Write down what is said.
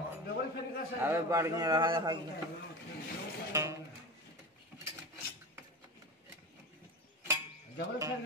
अबे बढ़ गया रहा है।